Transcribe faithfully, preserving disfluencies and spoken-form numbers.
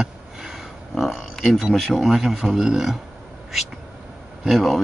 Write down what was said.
Og information, hvad kan vi få at vide der? Det er hvor vi.